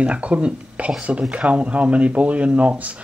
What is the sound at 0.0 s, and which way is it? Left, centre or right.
Speech, right.